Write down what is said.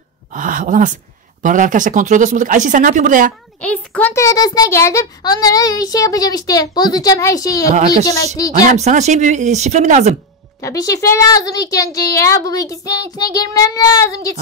Ah, olamaz. Bu arada arkadaşlar kontrol odası bulduk. Ayşe sen ne yapıyorsun burada ya? Kontrol odasına geldim. Onlara şey yapacağım işte. Bozacağım her şeyi. Ekleyeceğim. Annem sana şey bir şifre mi lazım? Tabii şifre lazım ilk önce ya. Bu bilgisayarın içine girmem lazım. Git.